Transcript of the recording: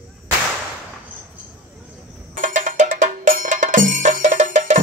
(no speech)